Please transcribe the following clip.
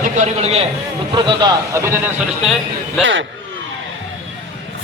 ಅಧಿಕಾರಿಗಳಿಗೆ ಹೃತ್ಪೂರ್ವಕವಾದ ಅಭಿನಂದನೆ ಸಲ್ಲಿಸ್ತೇನೆ.